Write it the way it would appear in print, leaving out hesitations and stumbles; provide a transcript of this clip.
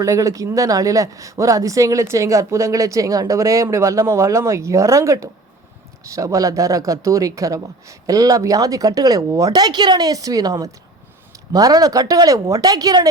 பிள்ளைகளுக்கு இந்த நாளில் ஒரு அதிசயங்களை செய்யுங்க, அற்புதங்களை செய்யுங்க ஆண்டவரே. உம்முடைய வல்லமை வல்லமை இறங்கட்டும். சபல தர கத்தூரி கரவா. எல்லா வியாதி கட்டுகளை உடைக்கிறனே இயேசுவின் நாமத்தில். மரண கட்டுகளை உடைக்கிறனே.